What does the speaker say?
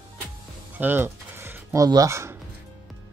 Après, on va voir.